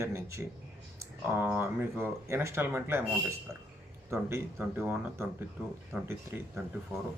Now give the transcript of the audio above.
నుంచి మీకు ఇన్స్టాల్మెంట్లో అమౌంట్ ఇస్తారు. 20, 21, 22, 23, 24.